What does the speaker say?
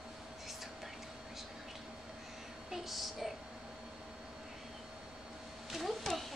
This is so part of my shirt. Right here. I like my hair.